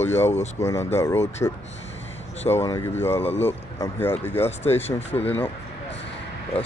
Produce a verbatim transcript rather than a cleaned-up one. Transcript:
You I was going on that road trip, so I wanna give you all a look. I'm here at the gas station filling up.